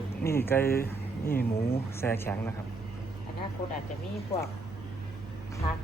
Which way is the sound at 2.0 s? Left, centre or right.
Centre.